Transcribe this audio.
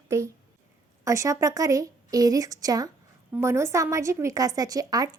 अशा प्रकारे एरिक्सच्या मनोसामाजिक विकासाचे आठ.